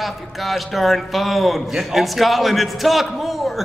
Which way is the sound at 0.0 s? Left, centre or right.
Centre.